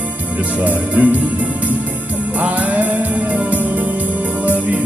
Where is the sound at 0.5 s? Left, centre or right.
Right.